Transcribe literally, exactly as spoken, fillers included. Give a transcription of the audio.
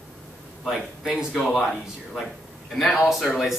Like, things go a lot easier. Like, and that also relates